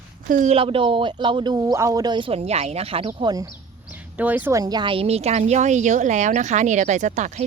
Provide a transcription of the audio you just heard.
คือเราดูเอาโดยส่วนใหญ่นะคะ ทุกคน โดยส่วนใหญ่มีการย่อยเยอะแล้วนะคะนี่เดี๋ยวแต่จะตักให้